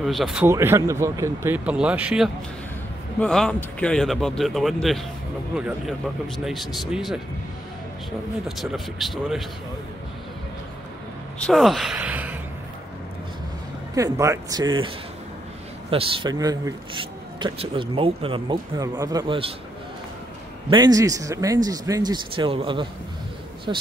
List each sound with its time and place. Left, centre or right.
0.0 s speech: centre
8.5 s speech: centre
11.4 s speech: centre
13.9 s speech: centre
15.9 s speech: right
20.7 s speech: centre